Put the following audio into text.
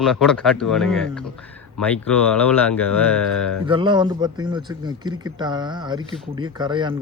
கூட காட்டுவானுங்க. மைக்ரோ அளவில் அங்கே. இதெல்லாம் வந்து பார்த்தீங்கன்னு வச்சுக்கோங்க, கிரிக்கெட்டை அரிக்கக்கூடிய கரையான்கள்.